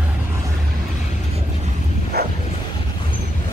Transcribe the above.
(no speech)